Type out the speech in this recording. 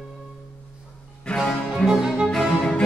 (no speech)